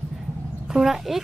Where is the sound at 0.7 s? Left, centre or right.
Centre.